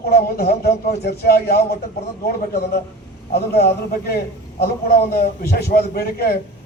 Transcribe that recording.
ಕೂಡ ಮುಂದೆ ಹಂತ ಹಂತವಾಗಿ ಚರ್ಚೆ ಆಗಿ ಯಾವ ಮಟ್ಟಕ್ಕೆ ಬರ್ತದೆ ನೋಡ್ಬೇಕು ಅದನ್ನ. ಅದ್ರ ಬಗ್ಗೆ ಅದು ಕೂಡ ಒಂದು ವಿಶೇಷವಾದ ಬೇಡಿಕೆ.